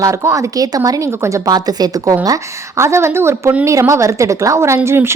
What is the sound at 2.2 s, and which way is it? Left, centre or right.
A woman's voice, right.